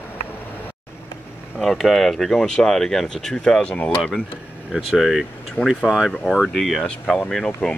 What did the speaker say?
Okay, as we go inside, again, it's a 2011. It's a 25 RDS Palomino Puma.